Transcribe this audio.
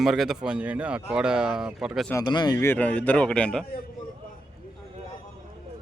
నెంబర్కి అయితే ఫోన్ చేయండి. ఆ కోడ పట్టుకొచ్చిన అతను, ఇవి ఇద్దరు ఒకటే అంట.